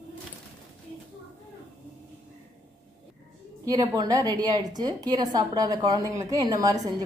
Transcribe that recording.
கீரை போண்டா ரெடி ஆயிடுச்சு. கீரை சாப்பிடாத குழந்தைங்களுக்கு இந்த மாதிரி செஞ்சு